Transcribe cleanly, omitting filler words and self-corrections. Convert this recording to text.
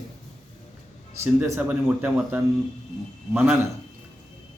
शिंदे साहेबांनी मोठ्या मनानं.